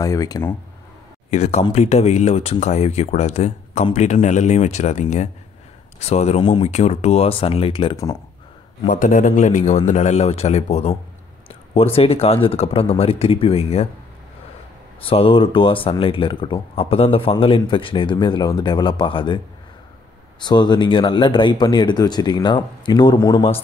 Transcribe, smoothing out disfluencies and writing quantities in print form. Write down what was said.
காய வைக்கணும். இது கம்ப்ளீட்டாக வெயிலில் வச்சும் காய வைக்கக்கூடாது, கம்ப்ளீட்டாக நிழல்லையும் வச்சிடாதீங்க. ஸோ அது ரொம்ப முக்கியம். ஒரு 2 ஹவர்ஸ் சன்லைட்டில் இருக்கணும். மற்ற நேரங்களில் நீங்கள் வந்து நிழலில் வச்சாலே போதும். ஒரு சைடு காஞ்சதுக்கப்புறம் அந்த மாதிரி திருப்பி வைங்க. ஸோ அது ஒரு 2 ஹவர்ஸ் சன்லைட்டில் இருக்கட்டும். அப்போ தான் அந்த ஃபங்கல் இன்ஃபெக்ஷன் எதுவுமே அதில் வந்து டெவலப் ஆகாது. ஸோ அதை நீங்கள் நல்லா ட்ரை பண்ணி எடுத்து வச்சிட்டிங்கன்னா இன்னொரு 3 மாதத்துக்கு.